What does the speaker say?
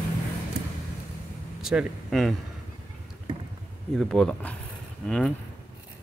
சரி, இது போதும்.